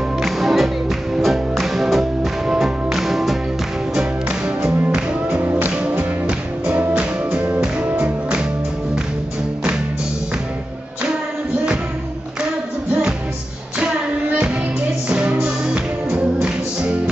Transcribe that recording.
Trying to pick up the pace, trying to make it so I never see.